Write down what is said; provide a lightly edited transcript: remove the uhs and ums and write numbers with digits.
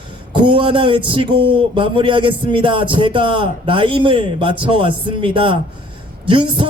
구호 하나 외치고 마무리하겠습니다. 제가 라임을 맞춰왔습니다. 윤석.